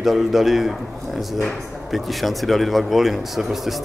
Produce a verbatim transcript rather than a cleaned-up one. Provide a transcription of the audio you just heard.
Dali, dali ne, ze pěti šancí dali dva góly, no to se prostě.